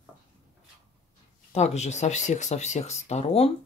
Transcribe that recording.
Также со всех сторон.